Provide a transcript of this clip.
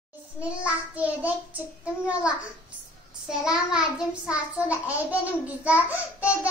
Bismillah diyerek çıktım yola. Selam verdim sağa sola. Ey benim güzel dede.